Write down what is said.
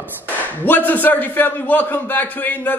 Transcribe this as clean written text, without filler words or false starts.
What's up, Sargee family? Welcome back to another